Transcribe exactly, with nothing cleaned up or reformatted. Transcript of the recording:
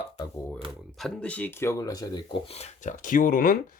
라고 여러분 반드시 기억을 하셔야 되겠고, 자, 기호로는.